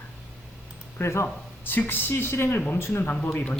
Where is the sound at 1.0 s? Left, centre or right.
Left.